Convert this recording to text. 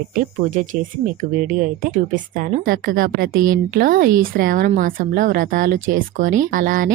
పెట్టి పూజ చేసి మీకు వీడియో అయితే చూపిస్తాను. చక్కగా ప్రతి ఇంట్లో ఈ శ్రావణ మాసంలో వ్రతాలు చేసుకొని అలానే.